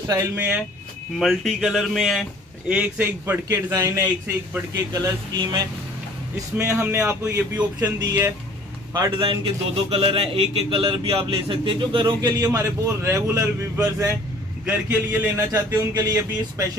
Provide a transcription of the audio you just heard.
Style में है, multi colour में है, एक से एक बढ़ के डिजाइन है, एक से एक बढ़ के कलर स्कीम है। इसमें हमने आपको ये भी ऑप्शन दी है, हर डिजाइन के दो दो कलर हैं, एक एक कलर भी आप ले सकते हैं। जो घरों के लिए हमारे बहुत रेगुलर व्यूवर्स हैं, घर के लिए लेना चाहते हैं, उनके लिए भी स्पेशल।